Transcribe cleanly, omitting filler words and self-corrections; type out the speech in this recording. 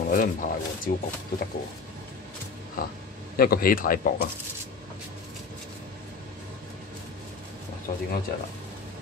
來都唔怕喎，照焗都得嘅喎，嚇，因為個皮太薄啊。再整多隻啦。